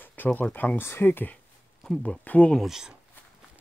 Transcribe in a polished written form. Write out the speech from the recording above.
저가 방 3개. 그럼 뭐야? 부엌은 어디 있어?